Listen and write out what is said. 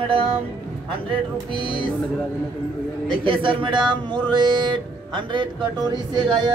Madam 100 rupees. देखिए sir madam, मोर rate 100 कटोरी से गायब।